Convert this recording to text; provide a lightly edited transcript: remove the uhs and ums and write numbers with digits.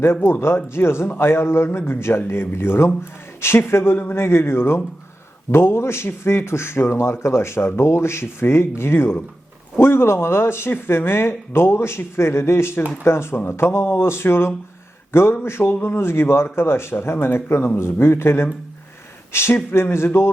De burada cihazın ayarlarını güncelleyebiliyorum. Şifre bölümüne geliyorum. Doğru şifreyi tuşluyorum arkadaşlar. Doğru şifreyi giriyorum. Uygulamada şifremi doğru şifreyle değiştirdikten sonra tamama basıyorum. Görmüş olduğunuz gibi arkadaşlar, hemen ekranımızı büyütelim. Şifremizi doğru